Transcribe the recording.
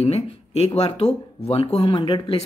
में एक बार तो 1 को हम 100 प्लेस।